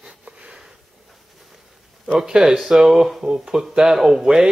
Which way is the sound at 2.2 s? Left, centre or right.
Centre.